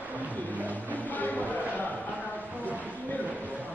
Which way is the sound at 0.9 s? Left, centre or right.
Left.